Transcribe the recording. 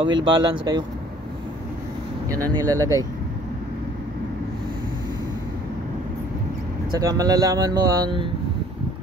Wheel balance kayo. Yan ang nilalagay. At saka malalaman mo ang